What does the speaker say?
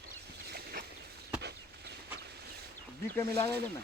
बी कमी लागायला ना.